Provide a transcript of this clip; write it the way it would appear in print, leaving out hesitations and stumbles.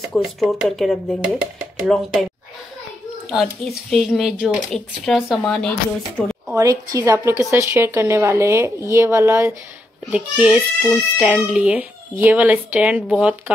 इसको स्टोर करके रख देंगे लॉन्ग टाइम। और इस फ्रिज में जो एक्स्ट्रा सामान है जो स्टोर, और एक चीज़ आप लोग के साथ शेयर करने वाले हैं, ये वाला देखिए स्पून स्टैंड लिए, ये वाला स्टैंड बहुत।